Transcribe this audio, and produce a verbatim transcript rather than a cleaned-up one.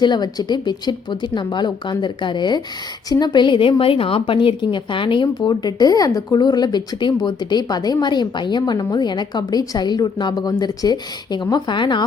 வச்சுட்டு பெட்ஷீட் போத்திட்டு நம்மளால் உட்காந்துருக்காரு. சின்ன பிள்ளையில இதே மாதிரி நான் பண்ணியிருக்கீங்க, ஃபேனையும் போட்டுட்டு அந்த குளிரில் பெட்ஷீட்டையும் போத்துட்டு. இப்போ அதே மாதிரி என் பையன் பண்ணும்போது எனக்கு அப்படியே சைல்டுஹுட் ஞாபகம் வந்துருச்சு. எங்கள் அம்மா ஃபேன் ஆஃப்.